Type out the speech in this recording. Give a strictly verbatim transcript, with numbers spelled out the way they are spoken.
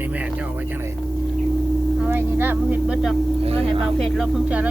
แม่เจ้าเอาไว้จังไหน เอาไว้นี่ละบ่เฮ็ดเบิดดอกบ่ให้เบาเผ็ดเราเพิ่งจะ